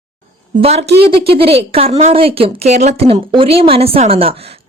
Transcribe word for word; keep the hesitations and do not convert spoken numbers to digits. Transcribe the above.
വർഗീയതയ്ക്കെതിരെ കർണാടകയ്ക്കും കേരളത്തിനും ഒരേ മനസ്സാണെന്ന്.